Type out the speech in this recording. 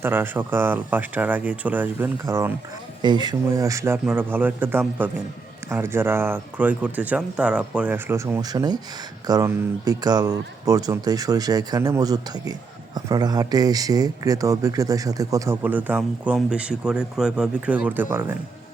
তারা সকাল 5টার আগে চলে আসবেন, কারণ এই সময় আসলে আপনারা ভালো একটা দাম পাবেন। আর যারা ক্রয় করতে চান তারা পরে আসলেও সমস্যা নেই, কারণ বিকাল পর্যন্ত এই সরিষা এখানে মজুদ থাকে। আপনারা হাটে এসে ক্রেতা ও বিক্রেতার সাথে কথা বলে দাম কম বেশি করে ক্রয় বা বিক্রয় করতে পারবেন।